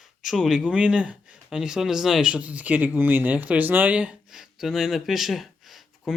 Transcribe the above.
Чув лігуміни, а ніхто не знає, що це таке лігуміни. Як хтось знає, то най напише.